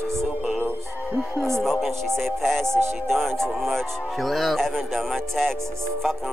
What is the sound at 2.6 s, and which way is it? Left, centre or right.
Music, right.